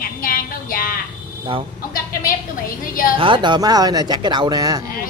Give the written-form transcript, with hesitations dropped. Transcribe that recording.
Ngạnh ngang đâu già. Đâu? Ông cắt cái mép cái miệng nó dơ. Hết rồi má ơi nè, chặt cái đầu nè.